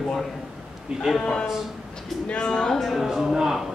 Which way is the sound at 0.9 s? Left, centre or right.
Centre.